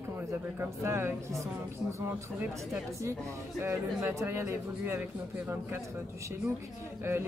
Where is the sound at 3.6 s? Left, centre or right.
Right.